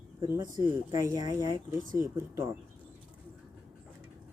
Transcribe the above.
เพิ่นมาซื้อไก่ยาย ยายก็เลยซื้อเพิ่นตอบ